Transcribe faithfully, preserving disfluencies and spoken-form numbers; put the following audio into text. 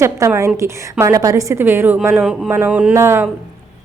చెప్తాం ఆయనకి, మన పరిస్థితి వేరు, మనం మనం ఉన్న.